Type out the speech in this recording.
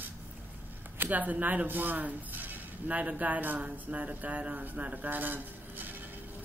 You got the Knight of Wands, Knight of Guidons, Knight of Guidons, Knight of Guidons.